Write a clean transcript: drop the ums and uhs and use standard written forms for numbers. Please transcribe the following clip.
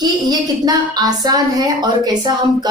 कि ये कितना आसान है और कैसा हम।